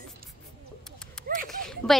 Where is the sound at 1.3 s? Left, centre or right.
Right.